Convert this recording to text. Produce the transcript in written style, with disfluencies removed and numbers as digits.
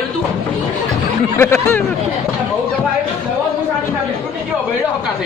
તું. બહુ દવા આવી, દવા હું સારી નાખી. તૂટી ગયો, બૈડો હકા.